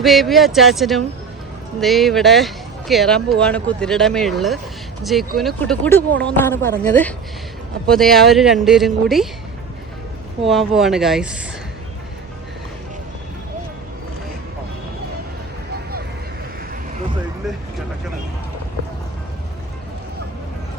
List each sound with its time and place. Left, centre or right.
0.0 s speech: centre
10.4 s speech: centre